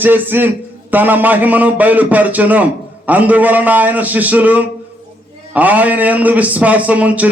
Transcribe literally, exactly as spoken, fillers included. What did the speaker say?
చేసి తన మహిమను బయలుపరచెను. అందువలన ఆయన శిష్యులు ఆయన యందు విశ్వాసముంచిరి.